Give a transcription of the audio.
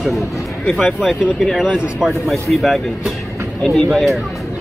If I fly Philippine Airlines, it's part of my free baggage and EVA Air.